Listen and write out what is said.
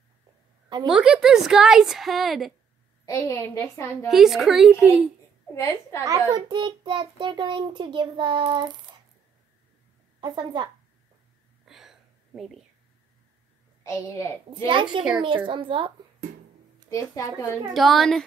I mean, look at this guy's head. And this He's creepy. I predict that they're going to give us a thumbs up. Maybe. This guy's giving me a thumbs up. Done.